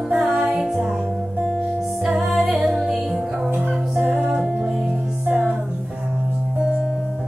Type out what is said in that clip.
My doubt suddenly goes away somehow.